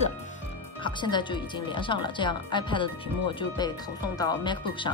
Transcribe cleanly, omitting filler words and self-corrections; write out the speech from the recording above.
好，现在就已经连上了，这样 iPad 的屏幕就被投送到 MacBook 上。